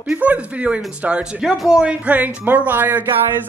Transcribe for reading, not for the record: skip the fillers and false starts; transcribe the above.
Before this video even starts, your boy pranked Mariah, guys.